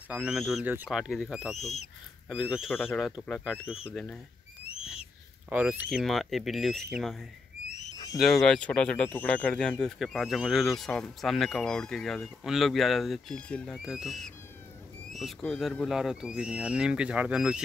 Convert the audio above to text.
सामने मैं धुल दिया, काट के दिखाता आप लोग। अभी इसको छोटा छोटा टुकड़ा काट के उसको देना है। और उसकी माँ, ये बिल्ली उसकी माँ है। देखो गाइस छोटा छोटा टुकड़ा कर दिया, अभी उसके पास जाऊँगा। देखो सामने कौवा उड़ के गया, देखो उन लोग भी आ जाते हैं जब चिल चिल्लाता है तो उसको इधर बुला रहा तो भी नहीं यार। नीम के झाड़ पे हम लोग।